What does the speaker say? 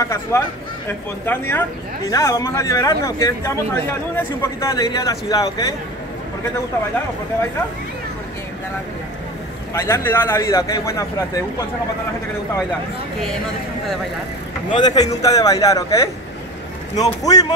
Casual, espontánea y nada, vamos a liberarnos, que estamos a día lunes y un poquito de alegría en la ciudad, ¿ok? ¿Por qué te gusta bailar o por qué bailas? Porque me da la vida. Bailar le da la vida, ¿ok? Buena frase. Un consejo para toda la gente que le gusta bailar. Que no dejen nunca de bailar. No dejen nunca de bailar, ¿ok? Nos fuimos.